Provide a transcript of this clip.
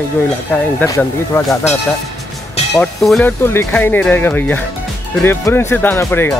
जो इलाका है इधर गंदगी थोड़ा ज़्यादा रहता है और टॉयलेट तो लिखा ही नहीं रहेगा भैया, रेफरेंस से जाना पड़ेगा।